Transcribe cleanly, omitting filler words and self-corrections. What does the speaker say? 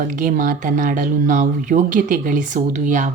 ಬಗ್ಗೆ ಮಾತನಾಡಲು ನಾವು ಯೋಗ್ಯತೆ ಗಳಿಸುವುದು ಯಾವಾಗ?